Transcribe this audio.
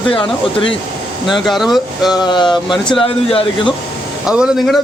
ആണ്. ഒത്തിരി നിങ്ങൾക്ക് അറിവ് മനസ്സിലായെന്ന് വിചാരിക്കുന്നു. അതുപോലെ നിങ്ങളുടെ